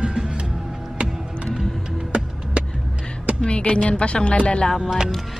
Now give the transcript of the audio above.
May ganyan pa siyang nalalaman.